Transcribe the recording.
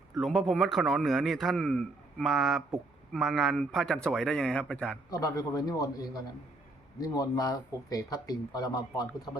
หลวงพ่อพรหมวัดขนอนเหนือนี่ท่านมาปลุกมางานพระอาจารย์สวัยได้ยังไงครับอาจารย์ ก็มาเป็นคนเป็นนิมนต์เองตอนนั้น นิมนต์มาปลุกเสกพระกิ่งปรมาภรณ์พุทธ